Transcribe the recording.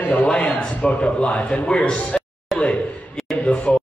The Lamb's book of life, and we are safely in the fold.